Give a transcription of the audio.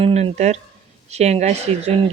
नंतर शेंगा शिजून.